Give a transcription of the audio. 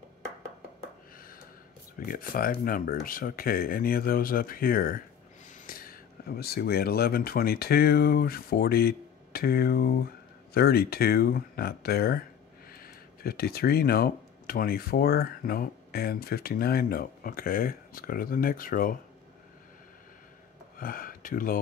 So we get 5 numbers. Okay, any of those up here? Let's see, we had 11, 22, 42, 32, not there. 53, no. 24, no. And 59, no. Okay, let's go to the next row. Too low.